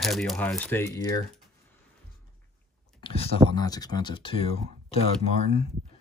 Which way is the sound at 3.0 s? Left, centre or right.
Left.